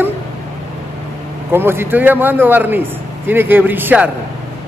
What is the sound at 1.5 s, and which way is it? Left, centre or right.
A man's voice, centre.